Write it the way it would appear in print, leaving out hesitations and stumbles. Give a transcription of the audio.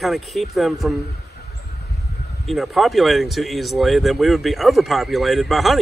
Kind of keep them from, you know, populating too easily, then we would be overpopulated by